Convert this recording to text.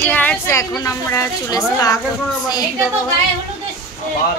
এখন আমরা চুলে স্পা করছি।